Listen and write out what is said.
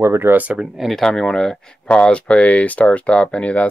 Web address anytime you want to pause, play, start, stop, any of that.